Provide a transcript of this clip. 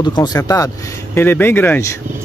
Do cão sentado, ele é bem grande.